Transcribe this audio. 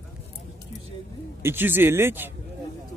250.